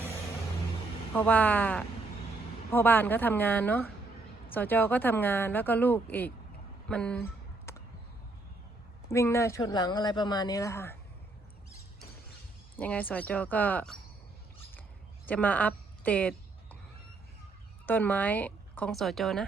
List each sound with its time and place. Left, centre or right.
1.1 s speech: centre
6.8 s fowl: centre
9.0 s speech: centre
12.7 s speech: centre
15.3 s speech: centre
17.8 s speech: centre